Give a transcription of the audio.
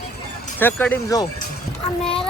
ચકડીમાં જો. અમે.